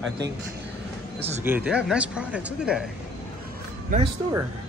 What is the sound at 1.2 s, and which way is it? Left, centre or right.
Speech, centre.